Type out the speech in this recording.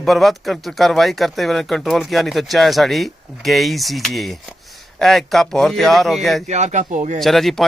बरवक्त कार्रवाई करते हुए कंट्रोल किया, नहीं तो चाय साड़ी गई सी जी। एक कप और तैयार हो गया। तैयार कप हो गया। चलो जी।